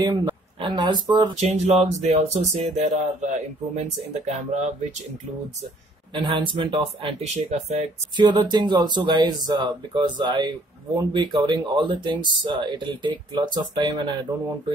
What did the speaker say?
And as per changelogs, they also say there are improvements in the camera, which includes enhancement of antishake effects, few other things also, guys, because I won't be covering all the things. It will take lots of time and I don't want to